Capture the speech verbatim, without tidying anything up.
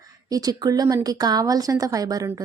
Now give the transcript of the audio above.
ఈ చిక్కుళ్ళలో మనకి కావాల్సినంత ఫైబర్ ఉంటుంది.